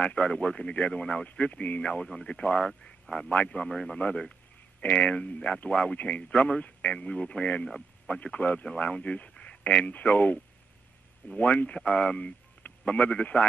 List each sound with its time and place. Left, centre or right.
0.0 s speech: left
3.3 s speech: left